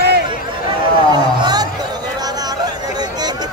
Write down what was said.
Ah.